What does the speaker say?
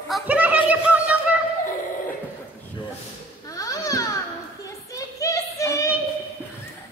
Can I have your phone number? Sure. Oh, kissing, kissing.